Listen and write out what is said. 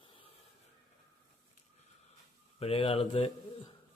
പഴയ കാലത്തെ.